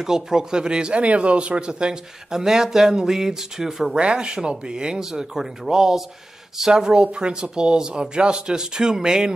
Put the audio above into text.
Proclivities, any of those sorts of things. And that then leads to, for rational beings, according to Rawls, several principles of justice, two main